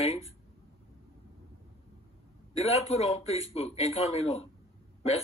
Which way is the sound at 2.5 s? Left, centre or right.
Left.